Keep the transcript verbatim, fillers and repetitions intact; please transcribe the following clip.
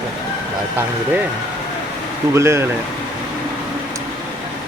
หลายตังค์อยู่เด้ ตู้เบลเลอร์เลยอะ